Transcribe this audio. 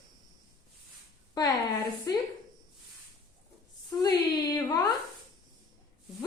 Персик, слива.